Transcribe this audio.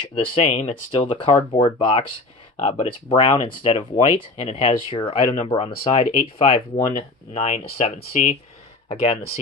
The same, it's still the cardboard box, but it's brown instead of white, and it has your item number on the side, 85197C. Again, the C